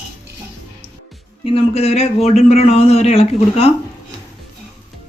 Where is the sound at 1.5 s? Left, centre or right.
Centre.